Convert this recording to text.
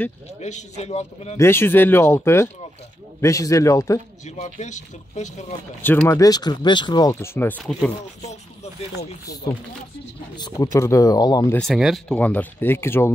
556 менен. 556, 556. 25 45 46. 25 45 46. Ушундай скутер. Стол, стулдар, детский. Скутерди алам десеңер, туугандар, эки жол.